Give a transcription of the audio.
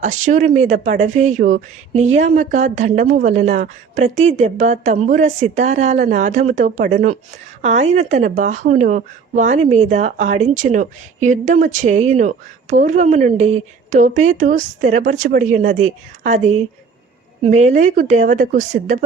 అష్షూరు మీద పడవేయు నియామక దండము వలన ప్రతి దెబ్బ తంబుర సితారాల నాదముతో పడును. ఆయన తన బాహువును వాని మీద ఆడించును, యుద్ధము చేయును. పూర్వము నుండి తోపేతు స్థిరపరచబడి ఉన్నది. అది మేలేకు దేవతకు.